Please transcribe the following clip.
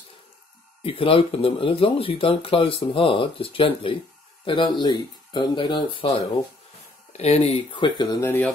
You can open them, and as long as you don't close them hard, just gently, they don't leak and they don't fail any quicker than any other.